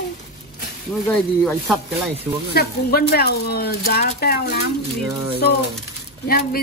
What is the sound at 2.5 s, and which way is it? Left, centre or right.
Speech, left.